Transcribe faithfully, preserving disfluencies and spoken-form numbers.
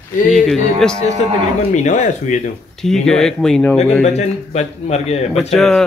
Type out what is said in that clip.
ठीक है जी। इस इस तकरीबन महीना होया सूए तो। ठीक है, एक महीना हो गया। बच्चा मर गया। बच्चा।